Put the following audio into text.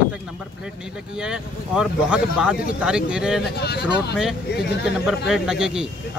तक number plate नहीं लगी है और बहुत बाद की तारीख दे रहे हैं कोर्ट में कि जिनके नंबर प्लेट लगेगी।